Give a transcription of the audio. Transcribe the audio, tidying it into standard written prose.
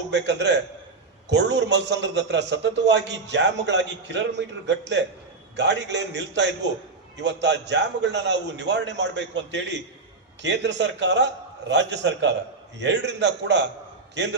ಹೋಗ್ಬೇಕಂದ್ರೆ ಕೊಳ್ಳೂರು ಮಲ್ಸಂದ್ರದ ಹತ್ರ ಸತತವಾಗಿ ಜಾಮ್ಗಳಾಗಿ ಕಿಲೋಮೀಟರ್ ಗಟ್ಟಲೆ ಗಾಡಿಗಳೇನು ನಿಲ್ತಾ ಇದ್ವು. ಇವತ್ತ ಆ ಜಾಮ್ಗಳನ್ನ ನಾವು ನಿವಾರಣೆ ಮಾಡಬೇಕು ಅಂತೇಳಿ ಕೇಂದ್ರ ಸರ್ಕಾರ, ರಾಜ್ಯ ಸರ್ಕಾರ ಎರಡರಿಂದ ಕೂಡ ಕೇಂದ್ರ.